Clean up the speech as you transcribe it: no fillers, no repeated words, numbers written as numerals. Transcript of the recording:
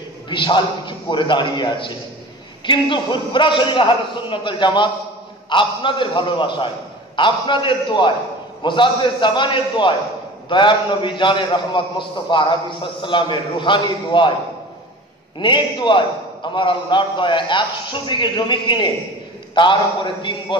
বিশাল কিছু করে দাঁড়িয়ে আছে। কিন্তু ফুরফুরা শরীফ আহলে সুন্নাত ওয়াল জামাত আপনাদের ভালোবাসায়, আপনাদের দোয়ায়, মুজাদ্দিদ জামানের দোয়ায়, দয়ার নবী জানে রহমত মুস্তাফা আরবি সাল্লামের রুহানি দোয়ায়, নেক দোয়ায়, আমার আল্লাহর দয়া 100 বিঘে জমি কিনে তারপরে 3 বছর।